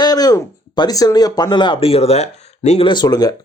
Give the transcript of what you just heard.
பரிசீலனையே பண்ணலை அப்படிங்கிறத நீங்களே சொல்லுங்கள்.